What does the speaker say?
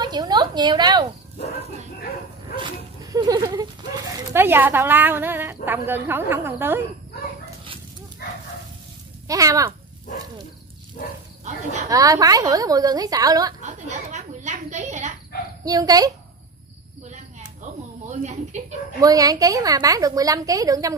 Có chịu nước nhiều đâu. Tới giờ tào lao nữa đó, trồng gừng không cần tưới. Thấy ham không? Ờ, khoái hửi cái mùi gừng thấy sợ luôn á. Ở tôi giờ tôi bán 15 kg rồi đó. Nhiêu ký? 15 ngàn, ủa 10 ngàn ký. 10 ngàn ký mà bán được 15 ký được trăm.